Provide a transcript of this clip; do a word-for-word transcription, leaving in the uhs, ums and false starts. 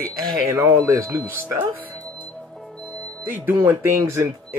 They adding all this new stuff. They doing things in,